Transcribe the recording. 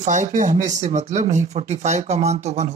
5 है, हमें इससे मतलब नहीं, 45 का मान तो 1।